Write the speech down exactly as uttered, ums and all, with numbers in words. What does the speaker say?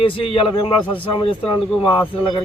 చేసి ఇలా వేములవాడ సస్యశ్యామలం చేస్తున్నందుకు మా ఆశ్రమ గారికి.